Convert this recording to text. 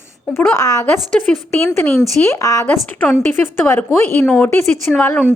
ఇప్పుడు August 15th నుంచి August 25th వరకు ఈ నోటీస్ ఇచ్చిన వాళ్ళు.